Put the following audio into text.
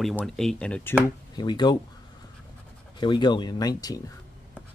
41, 8, and a 2. Here we go. Here we go in 19.